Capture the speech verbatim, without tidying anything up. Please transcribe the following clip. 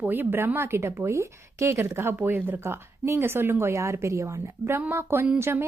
போய் பிரம்மா கிட்ட போய் கேட்கறதுக்காக போயிருந்திருக்கா, நீங்க சொல்லுங்க யார் பெரியவான்னு. பிரம்மா கொஞ்சமே.